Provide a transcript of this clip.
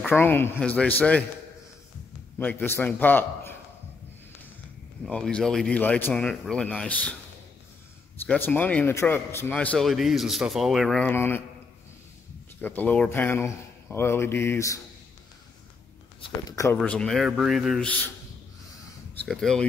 Chrome, as they say. Make this thing pop. And all these LED lights on it, really nice. It's got some money in the truck, some nice LEDs and stuff all the way around on it. It's got the lower panel, all LEDs. It's got the covers on the air breathers. It's got the